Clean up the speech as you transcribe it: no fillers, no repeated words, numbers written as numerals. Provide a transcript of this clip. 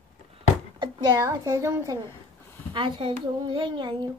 어때요? 제 동생. 아, 제 동생이 아니고.